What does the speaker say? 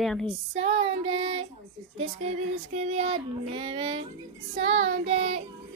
Down here. Someday, this could be ordinary. Someday.